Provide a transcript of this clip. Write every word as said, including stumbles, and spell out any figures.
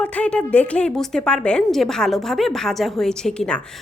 কথা, এটা দেখলেই বুঝতে পারবেন যে ভালোভাবে ভাজা হয়েছে কিনা।